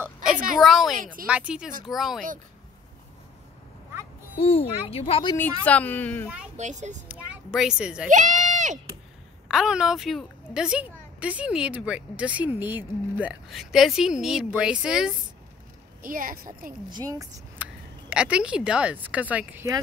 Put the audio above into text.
It's growing. My teeth is growing. Look. Ooh, you probably need some braces. Braces, I think. Yay! I don't know if you does he need braces? Yes, I think. Jinx. I think he does, 'cause like he has.